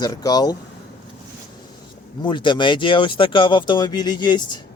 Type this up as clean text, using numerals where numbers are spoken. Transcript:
Зеркал. Мультимедіа ось така в автомобілі є.